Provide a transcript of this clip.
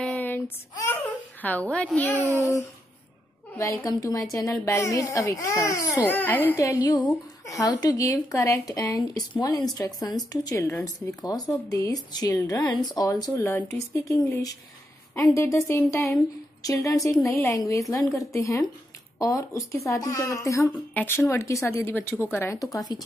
Friends, how are you? Welcome to my channel Bellmade Aviksha. So I will tell you how to give correct and small instructions to children. Because of this, children also learn to speak English and at the same time children एक नई language learn करते हैं और उसके साथ ही क्या करते हैं, हम एक्शन वर्ड के साथ यदि बच्चों को कराएं तो काफी।